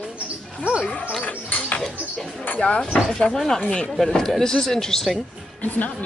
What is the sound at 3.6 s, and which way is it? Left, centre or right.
Speech, left.